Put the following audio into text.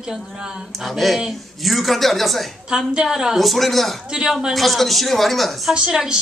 하노라. 아멘.勇敢でありなさい。 담대하라. 恐れるな。 두려워 말라. 確かに試練はあります。 확실하게.